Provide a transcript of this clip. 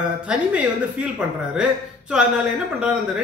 தனிமையை வந்து ஃபீல் பண்றாரு. ஸோ அதனால என்ன பண்றாரு, அந்த